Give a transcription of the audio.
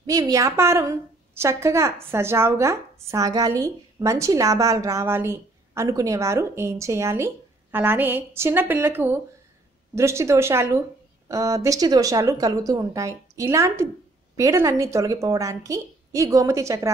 మీ వ్యాపారం చక్కగా సజావుగా సాగాలి, మంచి లాభాలు రావాలి అనుకునేవారు ఏం చేయాలి? అలానే చిన్నపిల్లలకు దృష్టి దోషాలు, దిష్టి దోషాలు కలుగుతూ ఉంటాయి. ఇలాంటి పీడలన్నీ తొలగిపోవడానికి ఈ గోమతి చక్ర.